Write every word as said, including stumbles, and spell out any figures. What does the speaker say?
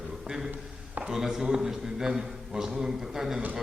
Колективі, то на сьогоднішній день важливим питанням, напевно,